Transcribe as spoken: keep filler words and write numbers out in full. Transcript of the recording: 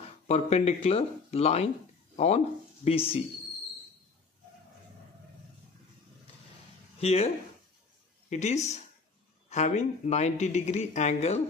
perpendicular line on B C. Here it is having ninety degree angle.